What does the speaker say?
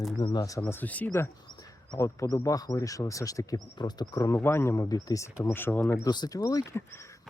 Не на нас, а на сусіда. А от по дубах вирішили все ж таки просто кронуванням обійтися, тому що вони досить великі.